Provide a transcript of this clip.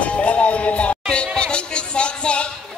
ಬೆಳಗಾವಿಯನ್ನ पतंग के साथ साथ।